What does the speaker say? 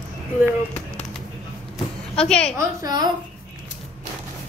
Blue. Okay. Also,